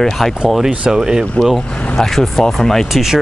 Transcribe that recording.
Very high quality, so it will actually fall from my t-shirt.